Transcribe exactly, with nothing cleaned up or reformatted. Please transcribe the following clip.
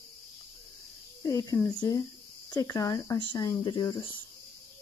Ve ipimizi tekrar aşağı indiriyoruz.